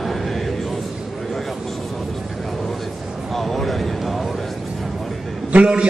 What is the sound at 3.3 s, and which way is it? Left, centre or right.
Speech, centre.